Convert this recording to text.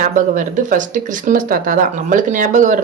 ஞாபகம் வருது first Christmas தாத்தா தான். நம்மளுக்கு ஞாபகம்.